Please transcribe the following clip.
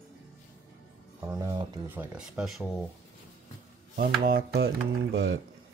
I don't know if there's like a special unlock button, but